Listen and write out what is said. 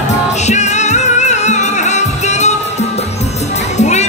شعرها.